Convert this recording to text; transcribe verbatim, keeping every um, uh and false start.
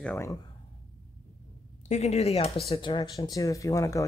Going. You can do the opposite direction too if you want to go.